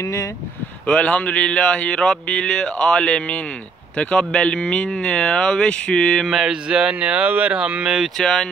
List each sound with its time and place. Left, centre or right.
0.0 s speech: left
0.8 s speech: centre
6.2 s speech: centre
8.2 s speech: centre